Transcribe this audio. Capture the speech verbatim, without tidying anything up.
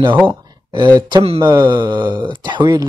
أنه تم تحويل.